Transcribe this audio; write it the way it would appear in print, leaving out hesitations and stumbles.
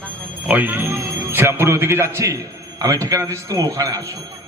ওই শ্রীরামপুরের ওদিকে যাচ্ছি, আমি ঠিকানা দিচ্ছি, তুমি ওখানে আসো।